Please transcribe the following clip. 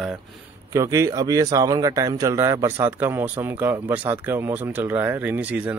है, क्योंकि अब ये सावन का टाइम चल रहा है, बरसात का मौसम चल रहा है, रेनी सीजन।